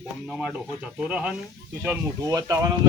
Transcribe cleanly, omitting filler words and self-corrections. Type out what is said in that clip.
ઓમનામાં ડોહો જતો રહે ને તું શું મોઢું બતાવવાનો.